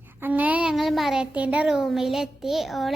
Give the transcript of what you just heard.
അങ്ങനെ ഞങ്ങൾ മറിയത്തിന്റെ റൂമിലെത്തി. ഓൾ.